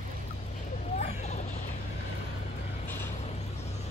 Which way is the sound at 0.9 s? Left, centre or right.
Left.